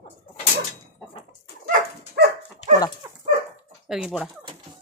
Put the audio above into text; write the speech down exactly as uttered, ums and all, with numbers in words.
പോടാ, ഇറങ്ങി പോടാ.